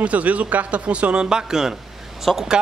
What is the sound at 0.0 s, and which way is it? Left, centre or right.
A man's voice, right.